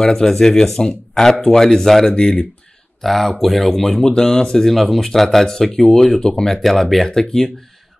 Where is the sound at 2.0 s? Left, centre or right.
Left.